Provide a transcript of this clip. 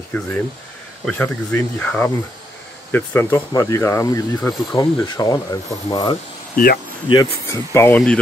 Gesehen. Aber ich hatte gesehen, die haben jetzt dann doch mal die Rahmen geliefert bekommen. Wir schauen einfach mal. Ja, jetzt bauen die.